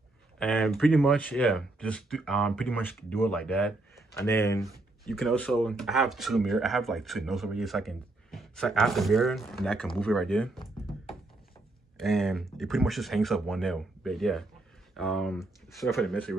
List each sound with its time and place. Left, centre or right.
0.4 s speech: centre
12.0 s speech: centre